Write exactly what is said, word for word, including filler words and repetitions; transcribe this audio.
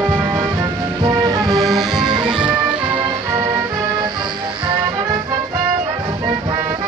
(no speech)